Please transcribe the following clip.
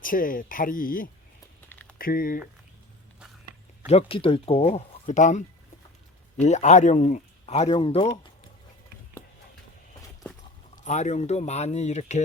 채 다리 그 역기도 있고, 그 다음 이 아령도 많이 이렇게.